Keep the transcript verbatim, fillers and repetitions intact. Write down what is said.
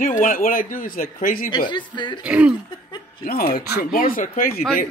Dude, what, what I do is like crazy, but it's just food. No, Chamorros are crazy. They.